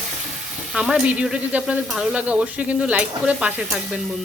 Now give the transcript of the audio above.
আমার ভিডিওটা যদি আপনাদের ভালো লাগে অবশ্যই কিন্তু লাইক করে পাশে থাকবেন বন্ধু।